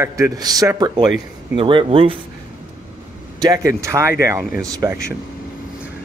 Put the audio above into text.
Separately in the roof, deck, and tie down inspection.